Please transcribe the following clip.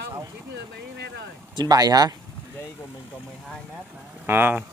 97 hả? Dây của mình còn 12 mét mà. À.